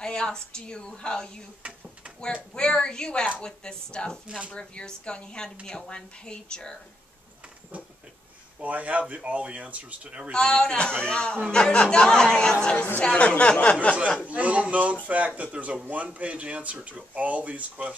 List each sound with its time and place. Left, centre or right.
0.0 s a woman's voice: centre
2.5 s a woman's voice: centre
7.7 s a sound: right
8.5 s speech: right
10.3 s a man's voice: centre
14.2 s speech: right